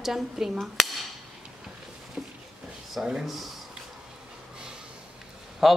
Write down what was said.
Done prima. Silence.